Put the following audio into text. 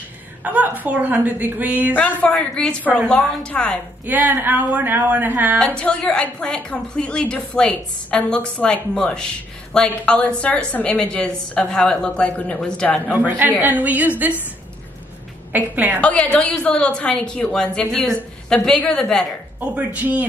About 400 degrees. Around 400 degrees for a long time. Yeah, an hour, an hour and a half. Until your eggplant completely deflates and looks like mush. Like, I'll insert some images of how it looked like when it was done over here. And we use this eggplant. Oh yeah, don't use the little tiny cute ones. You have to use the bigger the better. Aubergine.